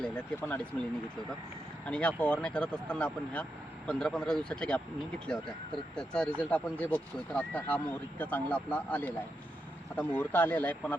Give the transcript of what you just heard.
आलेलं आहे, ते पण 2.5 मिलीने घेतलं होतं. आणि ह्या फवारण्या करत असताना आपण ह्या 15-15 दिवसाच्या गॅपनी घेतल्या होत्या. तर त्याचा रिझल्ट आपण जे बघतोय, तर आता हा मोहर इतका चांगला आपला आलेला आहे. आता मोहर तर आलेला आहे, पण.